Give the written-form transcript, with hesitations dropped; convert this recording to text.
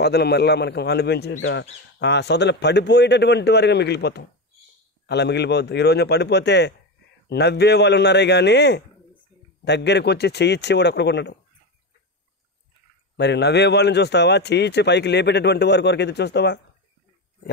శోధన మళ్ళా మనకు అనుభవించే ఆ శోధన పడిపోయేటటువంటి వారిగా మిగిలిపోతాం. అలా మిగిలిపోవద్దు. ఈరోజు పడిపోతే నవ్వే వాళ్ళు ఉన్నారే కానీ దగ్గరికి వచ్చి చేయించేవాడు ఒక్కడు ఉండడు. మరి నవ్వే వాళ్ళని చూస్తావా, చేయించి పైకి లేపేటటువంటి వారి కొరకు ఎదురు చూస్తావా?